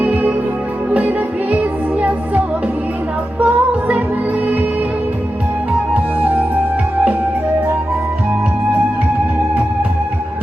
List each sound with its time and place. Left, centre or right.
0.0 s music: right
3.4 s music: right
5.9 s music: right